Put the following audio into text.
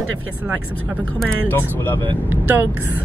Don't forget to like, subscribe and comment. Dogs will love it. Dogs.